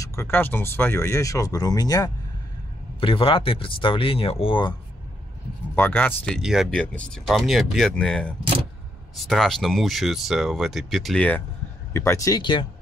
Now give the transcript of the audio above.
Каждому свое. Я еще раз говорю, у меня превратное представление о богатстве и о бедности. По мне, бедные страшно мучаются в этой петле ипотеки.